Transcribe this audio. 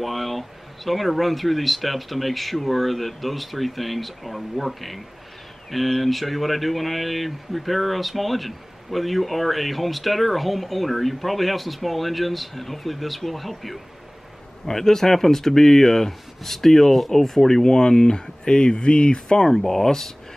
While. So I'm going to run through these steps to make sure that those three things are working and show you what I do when I repair a small engine. Whether you are a homesteader or homeowner, you probably have some small engines, and hopefully this will help you. All right, this happens to be a Stihl 041 AV Farm Boss.